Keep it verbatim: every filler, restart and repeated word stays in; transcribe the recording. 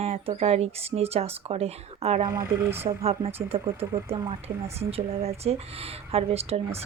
এতটা রিস্ক নিয়ে চাষ করে। আর আমাদের এইসব ভাবনা চিন্তা করতে করতে মাঠে মেশিন চলে গেছে, হারভেস্টার মেশিন।